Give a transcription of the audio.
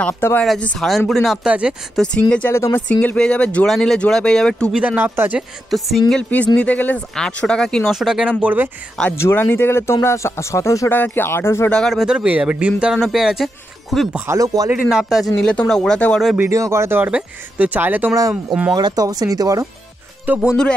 নাপ্তা পায়রা আছে, সাহারানপুরি নাপ্তা আছে। তো সিঙ্গেল চাইলে তোমরা সিঙ্গেল পেয়ে যাবে, জোড়া নিলে জোড়া পেয়ে যাবে। টুপিদার নাপ্তা আছে, তো সিঙ্গেল পিস নিতে গেলে 800 টাকা কি 900 টাকা এরকম পড়বে, আর জোড়া নিতে গেলে তোমরা 1700 টাকা কি 1800 টাকার ভেতরে পেয়ে যাবে। ডিম তাড়ানো পেয়ার আছে, খুবই ভালো কোয়ালিটির নাপ্তা আছে, নিলে তোমরা ওড়াতে পারবে, ভিডিও করাতে পারবে। তো চাইলে তোমরা মগরার তো অবশ্যই নিতে পারো। তো বন্ধুরা।